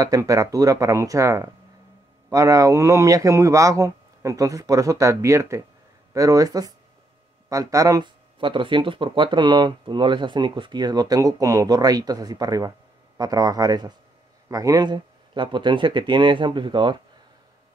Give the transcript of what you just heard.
Temperatura, para un ohmiaje muy bajo. Entonces por eso te advierte. Pero estas Taramps 400x4 no, pues no les hace ni cosquillas. Lo tengo como dos rayitas así para arriba, para trabajar esas. Imagínense la potencia que tiene ese amplificador.